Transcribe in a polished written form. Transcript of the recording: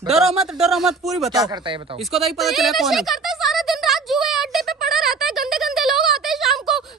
डरो मत, डरो मत, पूरी बताओ। क्या करता है बताओ। इसको तो ही पता चला कौन है। करता है, सारा दिन रात जुए अड्डे पे पड़ा रहता है, गंदे गंदे लोग आते हैं शाम को।